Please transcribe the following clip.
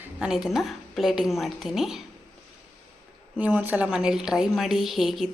ನಾನು ಇದನ್ನು ಪ್ಲೇಟಿಂಗ್ ಮಾಡ್ತೀನಿ. ನೀವು ಒಂದು ಸಲ ಮನೇಲಿ ಟ್ರೈ ಮಾಡಿ ಹೇಗಿತ್ತು.